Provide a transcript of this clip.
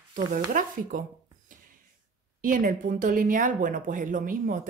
todo el gráfico. Y en el punto lineal, bueno, pues es lo mismo.